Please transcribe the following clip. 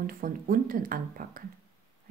Und von unten anpacken.